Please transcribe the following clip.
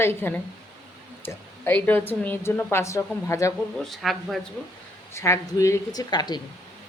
এইখানে এইটা হচ্ছে মেয়ের জন্য 5 রকম ভাজা করব, শাক ভাজবো, শাক ধুয়ে রেখেছি, কাটিনি।